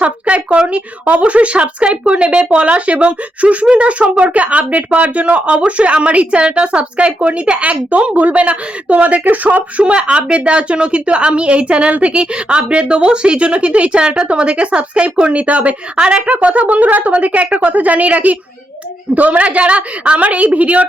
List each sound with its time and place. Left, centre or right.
0.0 s a woman's voice: right
9.8 s a woman's voice: right
16.0 s a woman's voice: right
16.2 s speech: right